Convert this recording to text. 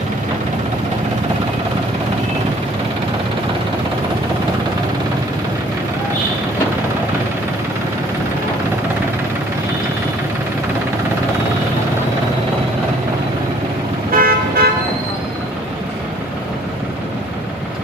(no speech)